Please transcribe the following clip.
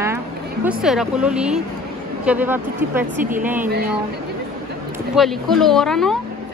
Questo era quello lì che aveva tutti i pezzi di legno. Poi li colorano.